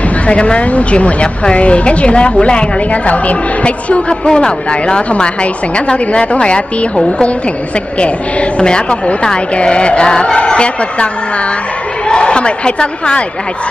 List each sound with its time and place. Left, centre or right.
0.3 s a woman's voice: left
12.1 s a woman's voice: left